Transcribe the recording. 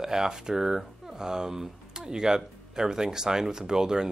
After you got everything signed with the builder and